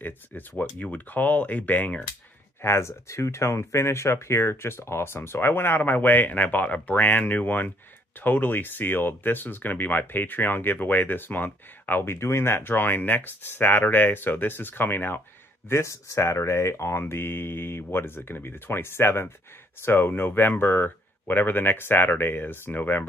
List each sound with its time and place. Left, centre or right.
0.0 s speech: left
2.6 s speech: left
15.7 s speech: left